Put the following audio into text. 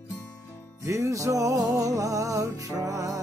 is all I'll try.